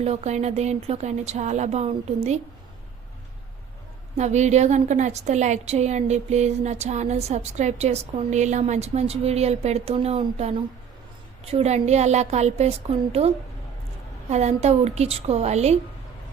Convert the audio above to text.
లోకైనా దేంట్లోకైనా చాలా బాగుంటుంది. నా వీడియో కనుక నచ్చితే లైక్ చేయండి ప్లీజ్. నా ఛానల్ సబ్స్క్రైబ్ చేసుకోండి. ఇలా మంచి మంచి వీడియోలు పెడుతూనే ఉంటాను. చూడండి, అలా కలిపేసుకుంటూ అదంతా ఉడికించుకోవాలి.